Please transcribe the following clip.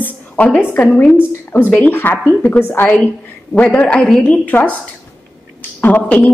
Always convinced, I was very happy because whether I really trust anyone.